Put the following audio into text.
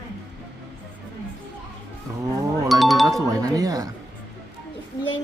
โอ้ลายมือก็สวยนะเนี่ย เลย